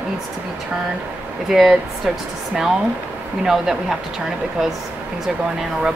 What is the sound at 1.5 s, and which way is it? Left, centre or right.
Speech, centre.